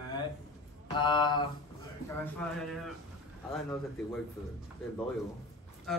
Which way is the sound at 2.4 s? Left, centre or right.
Centre.